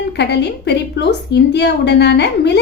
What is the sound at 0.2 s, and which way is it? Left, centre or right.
A woman's voice, left.